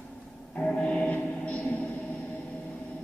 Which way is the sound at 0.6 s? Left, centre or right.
Centre.